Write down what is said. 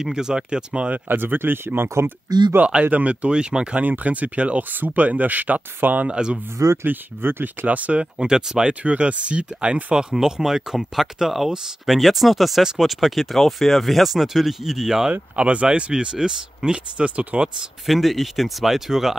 Gesagt jetzt mal. Also wirklich, man kommt überall damit durch. Man kann ihn prinzipiell auch super in der Stadt fahren. Also wirklich, wirklich klasse. Und der Zweitürer sieht einfach nochmal kompakter aus. Wenn jetzt noch das Sasquatch-Paket drauf wäre, wäre es natürlich ideal. Aber sei es wie es ist, nichtsdestotrotz finde ich den Zweitürer